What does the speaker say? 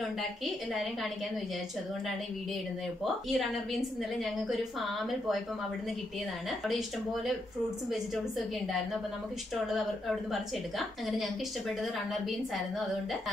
ഉണ്ടാക്കി എല്ലാവരെയും കാണിക്കാന്ന് വിചാരിച്ചു. അതുകൊണ്ടാണ് ഈ വീഡിയോ ഇടുന്നത്. ഇപ്പോൾ ഈ റണ്ണർ ബീൻസ് ഇന്നലെ ഞങ്ങൾക്ക് ഒരു ഫാമിൽ പോയപ്പം അവിടുന്ന് കിട്ടിയതാണ്. അവിടെ ഇഷ്ടംപോലെ ഫ്രൂട്ട്സും വെജിറ്റബിൾസും ഒക്കെ ഉണ്ടായിരുന്നു. അപ്പൊ നമുക്ക് ഇഷ്ടമുള്ളത് അവർ അവിടുന്ന് പറിച്ചെടുക്കാം. അങ്ങനെ ഞങ്ങൾക്ക് ഇഷ്ടപ്പെട്ടത് റണ്ണർ ബീൻസ് ആയിരുന്നു. അതുകൊണ്ട്